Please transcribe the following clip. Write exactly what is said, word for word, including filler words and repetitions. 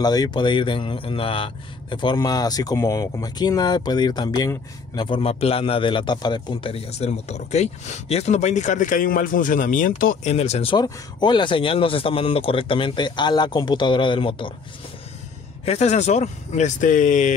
La de ahí puede ir en una, de forma así como, como esquina, puede ir también en la forma plana de la tapa de punterías del motor, ¿ok? Y esto nos va a indicar de que hay un mal funcionamiento en el sensor o la señal no se está mandando correctamente a la computadora del motor. Este sensor, este...